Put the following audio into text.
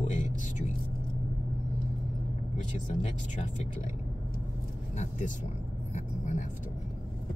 Street, which is the next traffic light. Not this one, not one after one.